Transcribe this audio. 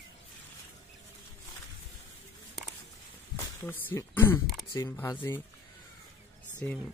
তো সিম ভাজি, সিম।